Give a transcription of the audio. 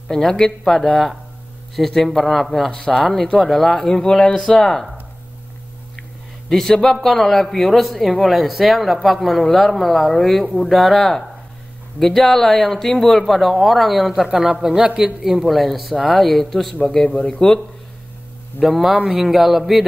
Penyakit pada sistem pernapasan itu adalah influenza. Disebabkan oleh virus influenza yang dapat menular melalui udara. Gejala yang timbul pada orang yang terkena penyakit influenza yaitu sebagai berikut: demam hingga lebih.